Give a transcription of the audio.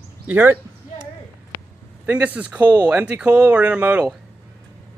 You hear it? Yeah, I heard it. I think this is coal. Empty coal or intermodal?